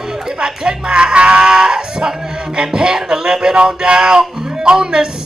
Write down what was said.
If I take my eyes and pan it a little bit on down on the